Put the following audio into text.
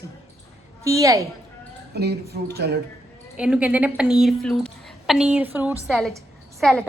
کی آ ایہہ؟ Paneer fruit salad. ایہنوں کہندے نیں پنیر fruit salad.